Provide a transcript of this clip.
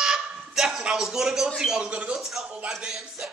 That's what I was going to go to. I was going to go tell on my damn self.